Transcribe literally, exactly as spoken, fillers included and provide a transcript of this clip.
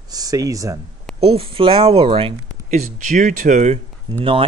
season. All flowering is due to night.